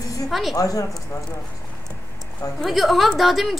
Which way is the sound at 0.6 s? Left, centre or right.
Left.